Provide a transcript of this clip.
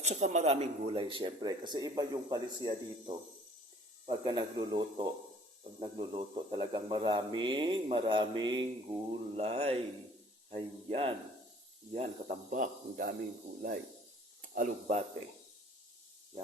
At saka maraming gulay siyempre kasi iba yung palisiya dito. Pagka nagluluto, pag nagluluto talagang maraming, maraming gulay. Ayan, yan, katambak, ang daming gulay. Alugbate.